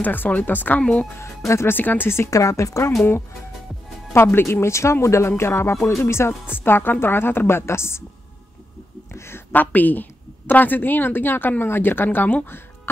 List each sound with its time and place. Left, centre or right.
0.0 s a woman's voice: left
2.3 s a woman's voice: left
4.1 s a woman's voice: left
9.1 s a sound: left
9.5 s a woman's voice: left
12.4 s music: left